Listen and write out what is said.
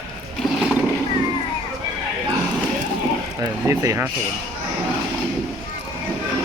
เออนี่450